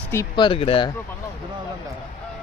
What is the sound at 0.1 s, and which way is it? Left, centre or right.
Speech, centre.